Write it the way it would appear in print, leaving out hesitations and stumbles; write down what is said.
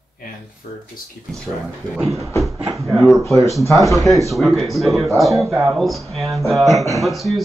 And for just keeping track. So I feel like a newer player sometimes. Okay, so we go to Okay, so you have battle. two battles, and let's use.